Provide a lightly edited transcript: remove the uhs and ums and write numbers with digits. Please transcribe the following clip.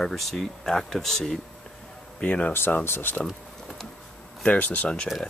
Driver's seat, active seat, B&O sound system. There's the sunshade, I